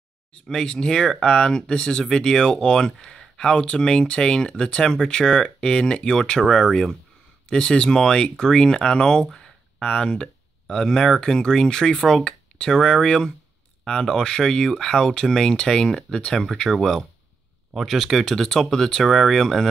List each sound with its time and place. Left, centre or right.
0.5 s speech: centre
16.7 s speech: centre